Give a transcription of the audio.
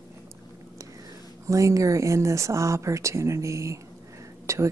Linger in this opportunity to